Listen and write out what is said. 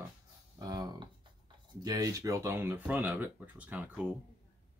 gauge built on the front of it, which was kind of cool.